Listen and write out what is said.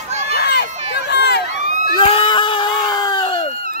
Yeah!